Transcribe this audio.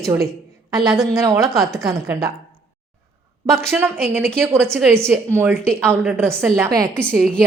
ചോളി, അല്ലാതെ ഇങ്ങനെ ഓളെ കാത്തിക്കാൻ നിൽക്കണ്ട. ഭക്ഷണം എങ്ങനെയൊക്കെയോ കുറച്ച് കഴിച്ച് മോൾട്ടി അവളുടെ ഡ്രസ്സെല്ലാം പാക്ക് ചെയ്യുകയാണ്.